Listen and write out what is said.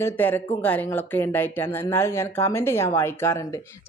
തിരക്കും കാര്യങ്ങളൊക്കെ ഉണ്ടായിട്ടാണ്. എന്നാലും ഞാൻ കമൻറ്റ് വായിക്കാറുണ്ട്.